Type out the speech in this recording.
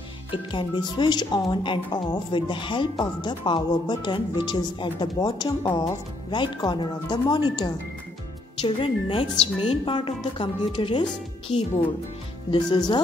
It can be switched on and off with the help of the power button, which is at the bottom of right corner of the monitor. Children, next main part of the computer is keyboard. This is a